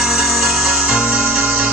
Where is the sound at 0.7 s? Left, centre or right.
Right.